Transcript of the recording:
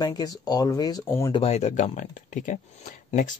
Bank is always owned by the government, ठीक है। Next.